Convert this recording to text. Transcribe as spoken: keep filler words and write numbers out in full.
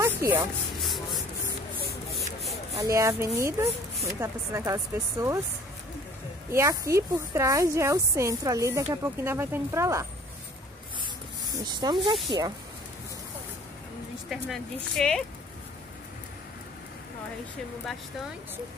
Aqui, ó. Ali é a avenida, onde tá passando aquelas pessoas. E aqui por trás já é o centro ali, daqui a pouquinho nós vai estar indo pra lá. Estamos aqui, ó. A gente terminando de encher. Ó, enchemos bastante.